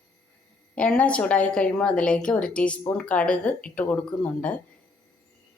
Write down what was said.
എണ്ണ ചൂടായി കഴിയുമ്പോൾ അതിലേക്ക് 1 ടീസ്പൂൺ കടുക് ഇട്ട് കൊടുക്കുന്നുണ്ട്.